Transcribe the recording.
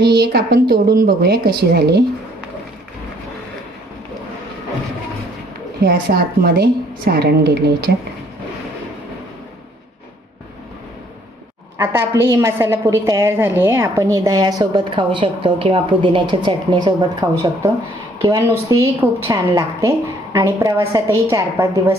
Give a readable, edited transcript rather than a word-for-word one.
ही एक आपण तोडून बघूया कशी झाली. हे असं आतमध्ये सारण गेले याच्यात. आता आपली ही मसाला पुरी तयार झाली आहे. आपण ही दह्यासोबत खाऊ शकतो किंवा पुदिन्याच्या चटणीसोबत खाऊ शकतो किंवा नुसतीही खूप छान लागते आणि प्रवासातही 4-5 दिवस.